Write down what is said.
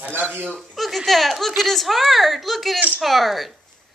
I love you. Look at that. Look at his heart. Look at his heart.